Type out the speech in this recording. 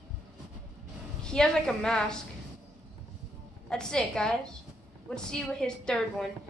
He has like a mask. That's it, guys. Let's see what his third one.